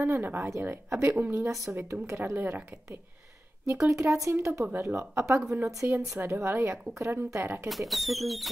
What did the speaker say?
Naváděli, aby u mlýna Sovětům kradli rakety. Několikrát se jim to povedlo a pak v noci jen sledovali, jak ukradnuté rakety osvětlují.